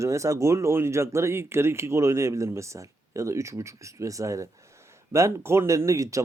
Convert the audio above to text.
Mesela gol oynayacaklara ilk yarı 2 gol oynayabilir mesela. Ya da 3.5 üst vesaire. Ben kornerine gideceğim.